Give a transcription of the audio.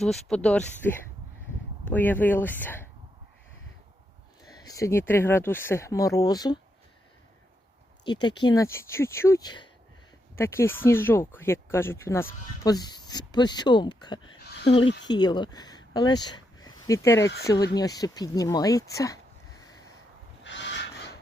Господарстві появилося. Сьогодні 3 градуси морозу. І такі, наче чуть-чуть такий сніжок, як кажуть, у нас позьомка летіло. Але ж вітерець сьогодні ось піднімається.